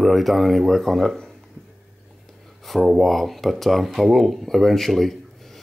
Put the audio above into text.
Really done any work on it for a while, but I will eventually.